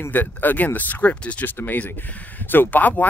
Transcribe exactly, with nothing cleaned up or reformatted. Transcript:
That again, the script is just amazing. So Bob